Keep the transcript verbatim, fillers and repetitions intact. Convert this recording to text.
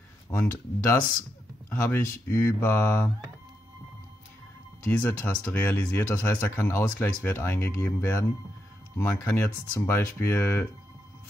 Und das habe ich über diese Taste realisiert. Das heißt, da kann ein Ausgleichswert eingegeben werden. Und man kann jetzt zum Beispiel